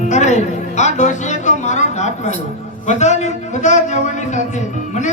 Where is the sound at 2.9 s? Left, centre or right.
Left.